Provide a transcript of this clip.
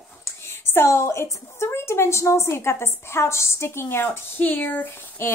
So it's three-dimensional, so you've got this pouch sticking out here,